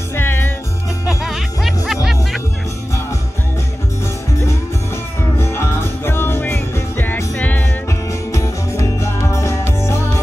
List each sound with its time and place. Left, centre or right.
0.1 s music: left
1.0 s music: centre
5.4 s music: left
8.1 s music: left